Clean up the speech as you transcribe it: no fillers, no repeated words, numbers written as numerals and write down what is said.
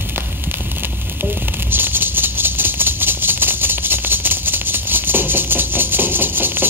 (no speech)